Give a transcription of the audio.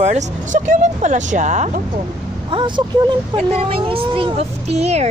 Pearls. Succulent pala siya? Opo. Ah, succulent pala. Ito naman yung string of tears.